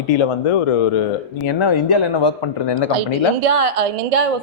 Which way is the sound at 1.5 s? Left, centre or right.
Left.